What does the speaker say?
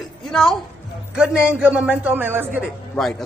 You know, good name, good momentum, and let's get it. Right.